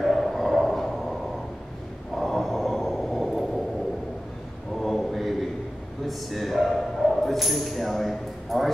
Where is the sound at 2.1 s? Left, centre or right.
Centre.